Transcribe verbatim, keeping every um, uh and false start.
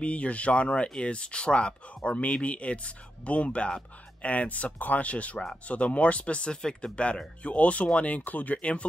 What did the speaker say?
Your genre is trap, or maybe it's boom bap and subconscious rap. So the more specific, the better. You also want to include your influence.